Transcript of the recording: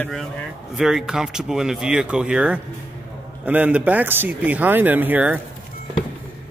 Very comfortable in the vehicle here. And then the back seat behind him here.